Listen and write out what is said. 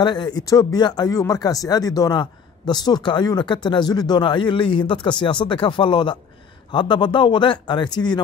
Kale ee Itoobiya ayuu markaasi aadi doonaa, dastuurka ayuuna ka tanaasuli doonaa, ayay leeyihiin dadka siyaasadda ka fallooda. Haddaba daawade, aragtidiina.